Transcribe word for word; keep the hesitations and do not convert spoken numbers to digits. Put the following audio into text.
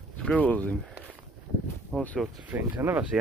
Squirrels and all sorts of things. I never see